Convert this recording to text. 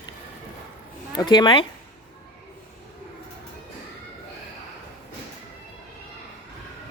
โอเคไหม